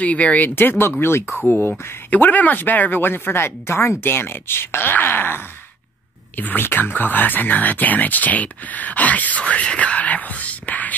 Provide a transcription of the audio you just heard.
Variant did look really cool. It would have been much better if it wasn't for that darn damage. Ugh. If we come across another damage tape, I swear to God I will smash.